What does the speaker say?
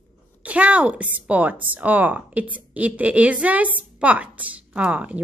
Cow spots. Ó, it is a spot. Ó, you.